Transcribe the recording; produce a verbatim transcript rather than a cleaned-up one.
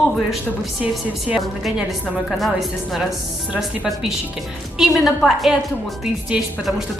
Чтобы все-все-все нагонялись на мой канал, естественно, рас, росли подписчики. Именно поэтому ты здесь, потому что